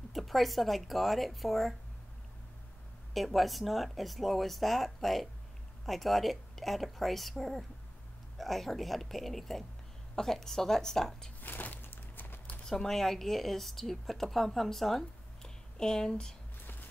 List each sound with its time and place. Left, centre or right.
0.1 s speech: centre
3.2 s a woman's voice: centre
11.4 s a sound: left
12.6 s speech: centre